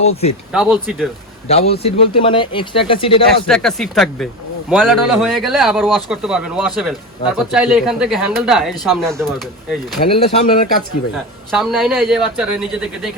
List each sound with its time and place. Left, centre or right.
0.0 s speech: centre
0.5 s speech: centre
1.5 s speech: centre
3.4 s speech: centre
10.1 s speech: centre
11.5 s speech: centre